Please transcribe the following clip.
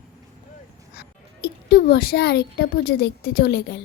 একটু বসে আরেকটা পুজো দেখতে চলে গেল।